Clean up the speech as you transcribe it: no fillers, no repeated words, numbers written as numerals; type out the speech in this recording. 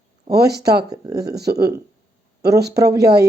Ось так розправляємо.